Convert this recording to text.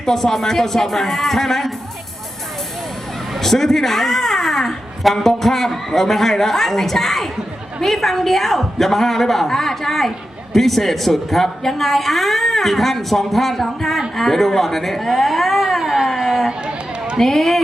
ตรวจสอบหน่อยตรวจสอบหน่อยใช่ไหม ซื้อที่ไหน ฝั่งตรงข้ามเออไม่ให้แล้ว เอ้ยไม่ใช่ มีฝั่งเดียว ยามาฮ่าหรือเปล่า ใช่ พิเศษสุดครับ ยังไง กี่ท่านสองท่าน สองท่าน เดี๋ยวดูก่อนอันนี้ เออนี่